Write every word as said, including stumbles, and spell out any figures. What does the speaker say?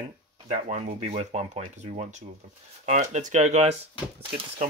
That one will be worth one point because we want two of them. All right, let's go, guys. Let's get this.